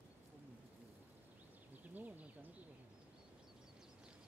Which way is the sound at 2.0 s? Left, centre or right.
Right.